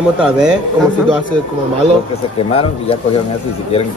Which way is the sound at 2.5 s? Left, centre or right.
Centre.